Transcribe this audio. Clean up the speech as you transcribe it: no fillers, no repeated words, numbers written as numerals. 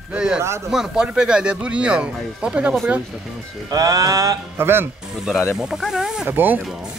E aí, Eric? Mano, pode pegar, ele é durinho, ó. Pode pegar, pode pegar. Ah. Tá vendo? O dourado é bom pra caramba. É bom? É bom.